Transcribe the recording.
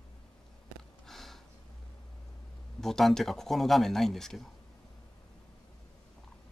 ボタンっていうか、ここの画面ないんですけど。